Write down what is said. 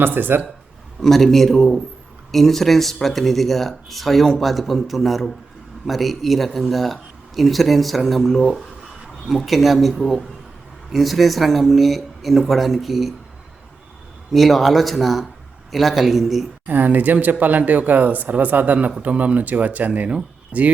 నమస్తే సార్. మరి మీరు ఇన్సూరెన్స్ ప్రతినిధిగా స్వయం ఉపాధి పొందుతున్నారు. మరి ఈ రకంగా ఇన్సూరెన్స్ రంగంలో ముఖ్యంగా మీకు ఇన్సూరెన్స్ రంగంని ఎన్నుకోవడానికి మీలో ఆలోచన ఎలా కలిగింది? నిజం చెప్పాలంటే ఒక సర్వసాధారణ కుటుంబం నుంచి వచ్చాను నేను.